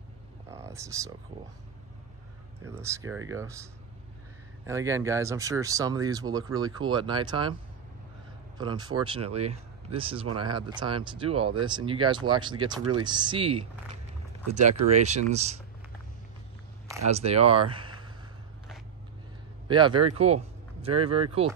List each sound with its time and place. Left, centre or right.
0.5 s a sound: centre
2.6 s speech: centre
4.6 s speech: centre
8.5 s speech: centre
17.1 s speech: centre
19.7 s speech: centre